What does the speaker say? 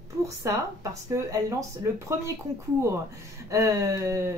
Pour ça, parce qu'elle lance le premier concours.